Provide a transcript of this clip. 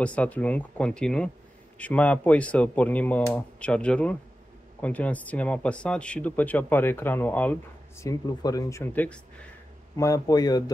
Apăsat lung, continuu, și mai apoi să pornim chargerul. Continuăm să ținem apăsat și după ce apare ecranul alb, simplu, fără niciun text, mai apoi.